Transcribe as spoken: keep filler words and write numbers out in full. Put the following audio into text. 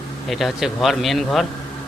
এটা হচ্ছে ঘর, মেন ঘর।